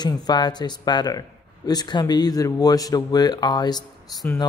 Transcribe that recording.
Fat is better, which can be easily washed away ice, snow.